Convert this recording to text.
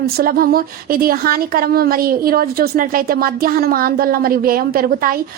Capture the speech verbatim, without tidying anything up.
సులభము, ఇది హానికరము. మరి ఈ రోజు చూసినట్లయితే మధ్యాహ్నం ఆందోళన మరియు వ్యయం పెరుగుతాయి.